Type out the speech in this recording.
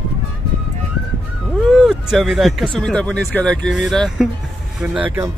Ucha, mira, aka sumitapuniskaraki, mira. Kuna akan.